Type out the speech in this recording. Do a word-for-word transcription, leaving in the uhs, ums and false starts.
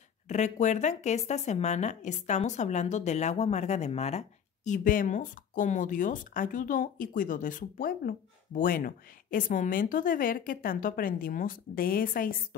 ¿Recuerdan que esta semana estamos hablando del agua amarga de Mara y vemos cómo Dios ayudó y cuidó de su pueblo? Bueno, es momento de ver qué tanto aprendimos de esa historia.